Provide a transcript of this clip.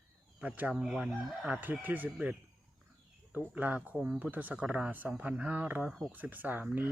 ประจำวันอาทิตย์ที่ 11 ตุลาคม พุทธศักราช 2563 นี้